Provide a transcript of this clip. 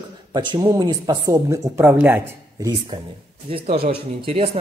Почему мы не способны управлять рисками? Здесь тоже очень интересно.